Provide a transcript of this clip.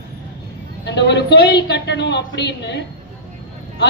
அந்த ஒரு கோயில் கட்டணும் அப்படின்னு.